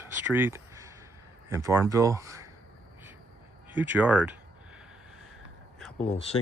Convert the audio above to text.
Street in Farmville. Huge yard. A couple little